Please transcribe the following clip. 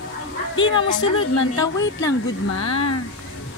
Di ma mosulod man ta, wait lang gud ma.